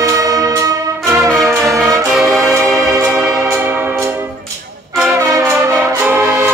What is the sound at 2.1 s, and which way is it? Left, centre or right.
Music, centre.